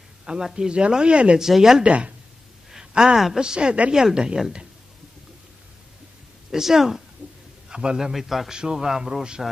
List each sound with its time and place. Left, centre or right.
0.2 s a sound: right
0.7 s speech: right
1.4 s a man's voice: centre
1.8 s speech: right
2.7 s a sound: centre
3.3 s speech: right
6.5 s a man's voice: centre
7.2 s a sound: right
7.7 s a man's voice: centre
8.1 s a man's voice: centre
8.5 s a man's voice: centre